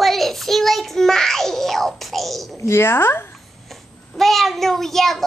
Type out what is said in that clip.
But it seems like my airplane. Yeah? But I have no yellow.